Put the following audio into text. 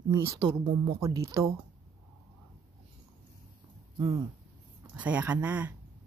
Iniistorbo mo ko dito. Masaya ka na.